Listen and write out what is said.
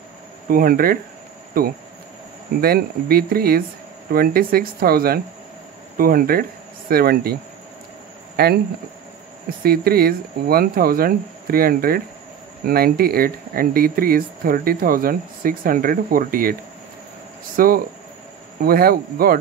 202. Then B3 is 26,270 and C3 is 1398 and D3 is 30,648. So we have got